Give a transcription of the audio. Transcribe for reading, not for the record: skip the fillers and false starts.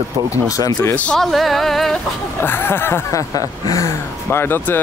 Het Pokémon Center is. Toevallig! Maar dat